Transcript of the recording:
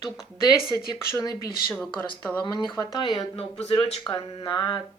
Штук 10, якщо не більше, використала. Мені вистачає одного пузирьочка на